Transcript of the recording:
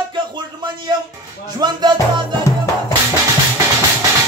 که خوږمن یم ژوند.